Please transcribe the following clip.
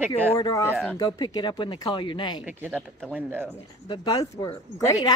Your order off and go pick it up when they call your name. Pick it up at the window. Yeah. But both were great.